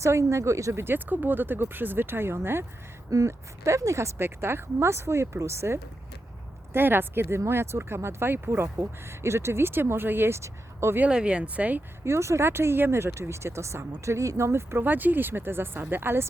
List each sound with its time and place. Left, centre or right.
0.0 s speech: right
3.1 s speech: right
11.1 s speech: centre
12.0 s speech: right